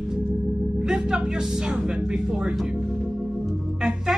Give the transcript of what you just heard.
Lift up your servant before you and thank.